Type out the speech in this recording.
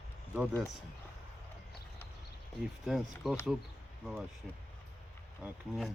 Do desen. I w ten sposób, no właśnie, tak nie.